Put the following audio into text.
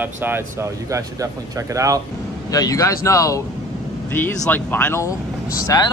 Website, so you guys should definitely check it out. Yeah, you guys know these like vinyl set.